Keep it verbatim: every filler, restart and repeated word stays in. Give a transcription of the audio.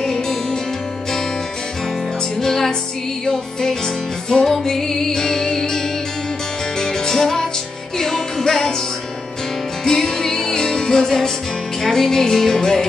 Till I see your face before me. Your touch, your caress, the beauty you possess, carry me away.